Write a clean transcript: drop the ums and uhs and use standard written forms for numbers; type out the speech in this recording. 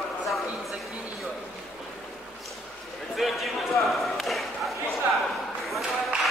Закинь, закинь ее. Отлично.